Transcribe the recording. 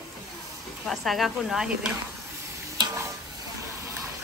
Vaꞈ shaˍ g'a hu nawˬ a heꞈ ve.